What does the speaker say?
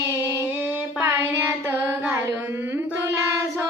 पाळण्यात घालून तुला.